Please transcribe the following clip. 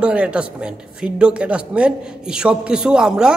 Attachment, feed dog attachment, এই সব কিছু আমরা।